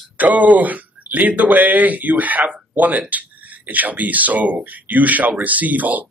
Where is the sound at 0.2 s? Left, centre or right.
Right.